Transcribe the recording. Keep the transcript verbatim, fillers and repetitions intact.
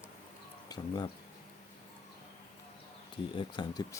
สำหรับ จี เอ็กซ์ สามสิบ